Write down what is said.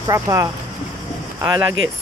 Proper. All I get.